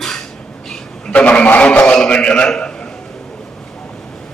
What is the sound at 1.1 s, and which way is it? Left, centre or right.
A man's voice, left.